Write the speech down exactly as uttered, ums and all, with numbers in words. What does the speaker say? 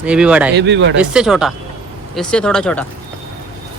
ये भी बड़ा है. ये भी बड़ा है. इससे छोटा, इससे थोड़ा छोटा.